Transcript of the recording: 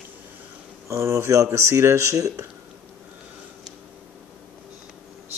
I don't know if y'all can see that shit.